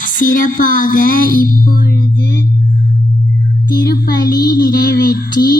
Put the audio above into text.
சிறப்பாக இப்பொழுது திருப்பலி நிறைவேற்றி.